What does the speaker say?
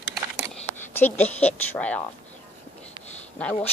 Take the hitch right off. And I will